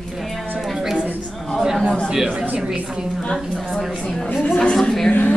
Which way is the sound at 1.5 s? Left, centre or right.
Centre.